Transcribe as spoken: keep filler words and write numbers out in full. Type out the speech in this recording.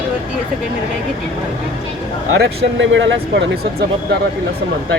वरती हे सगळे निर्णय घेतील. आरक्षण नाही मिळाल्यास फडणवीसच जबाबदार राहतील असं म्हणताय.